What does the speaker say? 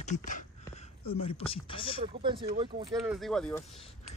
Quita las maripositas. No se preocupen si voy como quiera, les digo adiós.